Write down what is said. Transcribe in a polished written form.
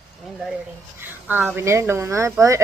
എന്താ പരിപാടി? പിന്നെ 2-3 ഇപ്പോൾ.